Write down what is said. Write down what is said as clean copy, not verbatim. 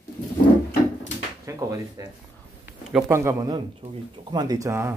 쟁콕 어디 있어요? 옆방 가면은 저기 조그만 데 있잖아.